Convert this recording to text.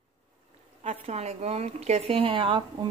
अस्सलाम वालेकुम, कैसे हैं आप?